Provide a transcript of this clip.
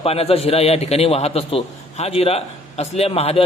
पाण्याचा झिरा या ठिकाणी वाहत असतो. हा झिरा असल्या महादेव.